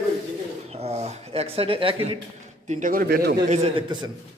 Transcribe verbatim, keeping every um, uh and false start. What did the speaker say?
আহ, এক সাইডে এক ইউনিট, তিনটা করে বেডরুম। এই যে দেখতেছেন।